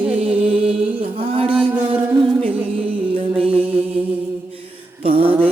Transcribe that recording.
ஆடி வரும் வெள்ளமே. பாதை.